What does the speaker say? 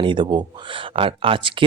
দেবো। আর আজকে।